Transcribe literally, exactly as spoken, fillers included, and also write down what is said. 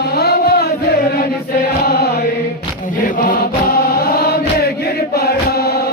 आवाज़ रन से आई, ये बाबा मैं गिर पड़ा।